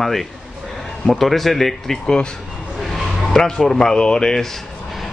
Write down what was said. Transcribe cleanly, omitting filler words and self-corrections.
De motores eléctricos, transformadores,